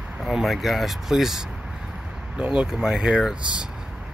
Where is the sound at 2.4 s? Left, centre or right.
Centre.